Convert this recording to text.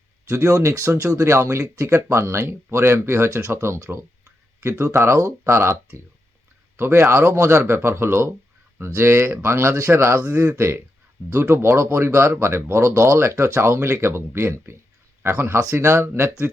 যদিও Nixon Chowdhury Awami League ticket পান নাই, পরে এমপি হয়েছেন স্বতন্ত্র, কিন্তু তারাও তার আত্মীয়। তবে আরও মজার ব্যাপার হলো যে বাংলাদেশের রাজনীতিতে দুটো বড় পরিবার, মানে বড় দল, একটা হচ্ছে আওয়ামী লীগ এবং বিএনপি। এখন হাসিনার নেতৃত্ব।